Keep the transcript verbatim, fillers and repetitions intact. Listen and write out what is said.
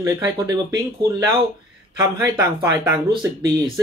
หรือใครคนหนึ่งมาปิ๊งคุณแล้วทำให้ต่างฝ่ายต่างรู้สึกดี